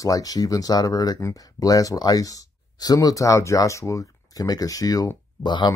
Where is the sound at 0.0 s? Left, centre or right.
Left.